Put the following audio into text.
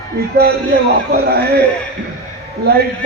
इतर जे वापर आहे लाईट.